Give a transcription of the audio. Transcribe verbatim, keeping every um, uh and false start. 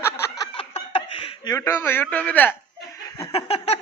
YouTube YouTube ಇದೆ.